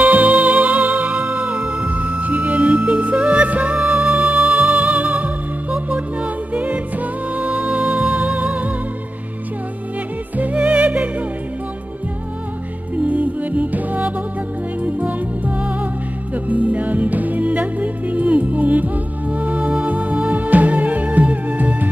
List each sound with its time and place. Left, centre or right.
0.0 s music: right
10.3 s music: right
12.9 s music: right